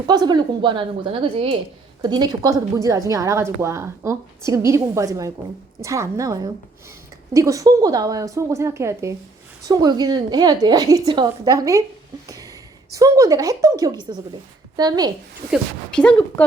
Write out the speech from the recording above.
교과서별로 공부하라는 거잖아, 그지? 그 니네 교과서도 뭔지 나중에 알아가지고 와. 어? 지금 미리 공부하지 말고. 잘 안 나와요. 근데 이거 수원고 나와요. 수원고 생각해야 돼. 수원고 여기는 해야 돼. 알겠죠? 그 다음에 수원고 내가 했던 기억이 있어서 그래. 그 다음에 이렇게 비상교과.